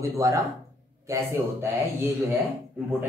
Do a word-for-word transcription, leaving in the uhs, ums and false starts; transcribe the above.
के द्वारा कैसे होता है, ये जो है इंपॉर्टेंट।